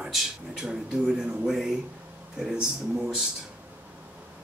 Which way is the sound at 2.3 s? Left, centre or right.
Centre.